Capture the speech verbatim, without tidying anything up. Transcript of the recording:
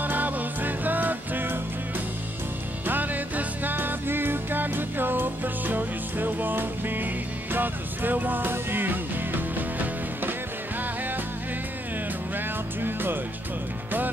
I was in love too. Honey, this time you got to know for sure you still want me, 'cause I still want you. Maybe I have been around too much, but